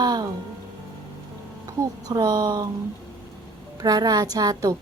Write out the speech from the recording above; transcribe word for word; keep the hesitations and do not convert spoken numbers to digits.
า ผู้ครอง พระราชาตก